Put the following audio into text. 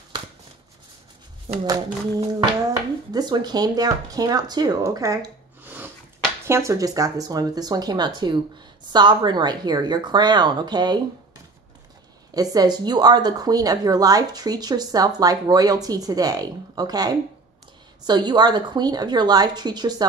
Let me love you. This one came out too, okay? Cancer just got this one, but this one came out too. Sovereign right here, your crown, okay? It says, you are the queen of your life. Treat yourself like royalty today, okay? So you are the queen of your life. Treat yourself.